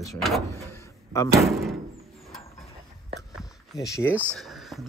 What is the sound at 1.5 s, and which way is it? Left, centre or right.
Speech, centre.